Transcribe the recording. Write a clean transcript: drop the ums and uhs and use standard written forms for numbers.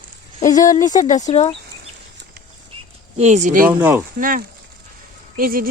এই যে নিচের ডাসর। এই যে। নাও নাও। না, এই যে।